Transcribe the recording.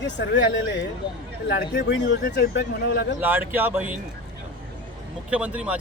जे सर्वे आलेले आहे, ते लाडकी बहीण योजनेचा इम्पॅक्ट म्हणावं लागेल. लाडक्या बहीण मुख्यमंत्री माझ्या.